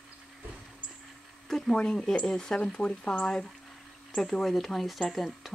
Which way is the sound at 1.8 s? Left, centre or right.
Centre.